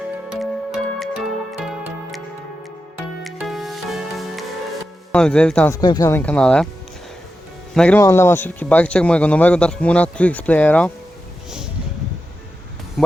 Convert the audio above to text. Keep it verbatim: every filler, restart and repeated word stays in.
Witam w kolejnym na tym kanale. Nagrywam dla was szybki bike check mojego nowego Dartmoora dwa X Playera.